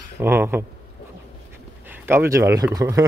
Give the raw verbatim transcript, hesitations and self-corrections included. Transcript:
어. 까불지 말라고.